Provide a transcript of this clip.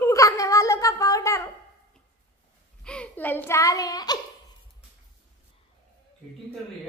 करने वालों का पाउडर ललचा रहे हैं। चीटिंग कर रही है।